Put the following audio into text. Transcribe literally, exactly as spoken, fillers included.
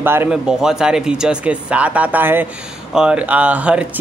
बारे में बहुत सारे फीचर्स के साथ आता है और आ, हर।